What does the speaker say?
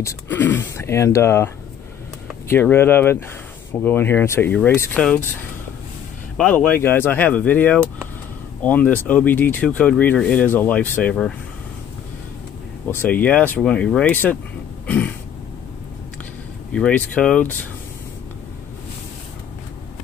And get rid of it. We'll go in here and say erase codes. By the way, guys, I have a video on this OBD2 code reader. It is a lifesaver. We'll say yes. We're going to erase it. Erase codes.